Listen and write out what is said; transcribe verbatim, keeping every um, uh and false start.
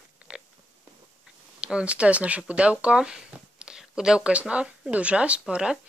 A więc to jest nasze pudełko. Pudełko jest no duże, spore.